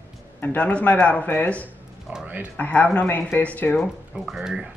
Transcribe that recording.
I'm done with my battle phase. All right. I have no main phase 2. Okay.